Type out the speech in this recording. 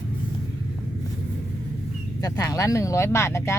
กระถางละ100 บาทนะจ๊ะ